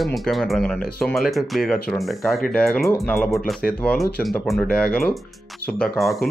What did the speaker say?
ముఖ్యమైన రంగులండి. సో మళ్ళీ ఇక్కడ క్లియర్గా చూడండి, కాకి డేగలు, నల్లబొట్ల సేతువాలు, చింతపండు డేగలు, శుద్ధ కాకులు.